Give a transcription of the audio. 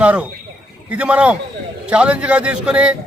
ఇది మనం ఛాలెంజ్గా తీసుకుని.